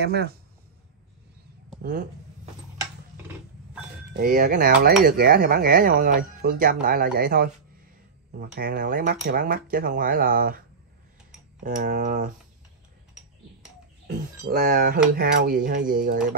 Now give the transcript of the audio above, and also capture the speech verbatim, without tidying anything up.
Em ha. Ừ. Thì cái nào lấy được rẻ thì bán rẻ nha mọi người, phương châm lại là vậy thôi. Mặt hàng nào lấy mắc thì bán mắc chứ không phải là à, là hư hao gì hay gì rồi.